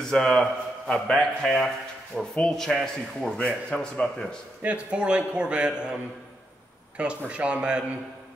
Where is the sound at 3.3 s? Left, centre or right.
Centre.